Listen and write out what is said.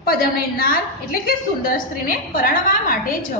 પધરામણી નાર એટલે કે સુંદર સ્ત્રીને પરણવા માટે જવું.